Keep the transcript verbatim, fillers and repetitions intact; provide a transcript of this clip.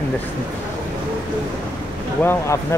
Distance. Well, I've never.